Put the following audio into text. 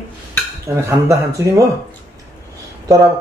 अनि खानु त खान्छु कि म, तर अब।